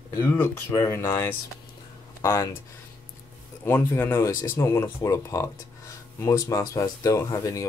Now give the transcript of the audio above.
It looks very nice, and one thing I know is it's not going to fall apart. Most mousepads don't have any